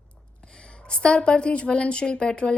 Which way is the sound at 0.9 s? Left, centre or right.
Left.